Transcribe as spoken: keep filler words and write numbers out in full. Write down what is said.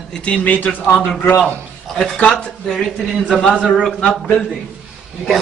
eighteen meters underground. It cut directly in the mother rock, not building. You can.